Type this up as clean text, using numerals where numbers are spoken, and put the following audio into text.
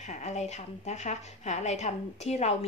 หาอะไรทำนะคะ หาอะไรทำที่เรามี